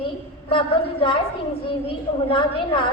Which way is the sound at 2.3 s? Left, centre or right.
Left.